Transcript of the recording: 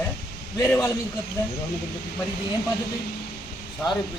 వేరే వాళ్ళ మీదకి వస్తుందా? మరి ఇది ఏం పద్ధతి? సార్, ఇప్పుడు.